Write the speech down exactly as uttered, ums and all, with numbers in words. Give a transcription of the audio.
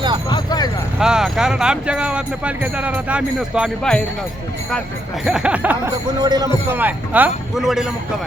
हा, कारण आमच्या गावातलं पालख्या जाणार तर आम्ही नसतो, आम्ही बाहेर नसतो. आमचं गुणवडीला मुक्काम आहे. हा. गुणवडीला मुक्काम आहे.